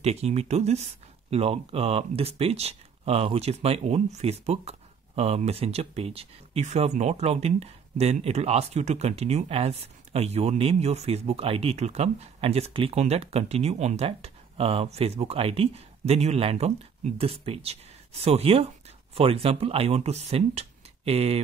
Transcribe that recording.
Taking me to this page, which is my own Facebook Messenger page. If you have not logged in, then it will ask you to continue as your name, your Facebook ID. It will come and just click on that, continue on that Facebook ID. Then you land on this page. So here, for example, I want to send a